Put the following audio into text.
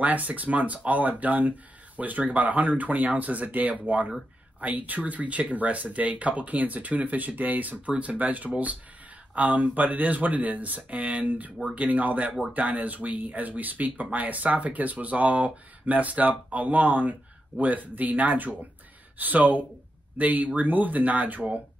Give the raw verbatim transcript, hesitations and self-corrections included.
Last six months, all I've done was drink about a hundred twenty ounces a day of water. I eat two or three chicken breasts a day, a couple cans of tuna fish a day, some fruits and vegetables. Um, but it is what it is, and we're getting all that work done as we as we speak. But my esophagus was all messed up along with the nodule. So they removed the nodule.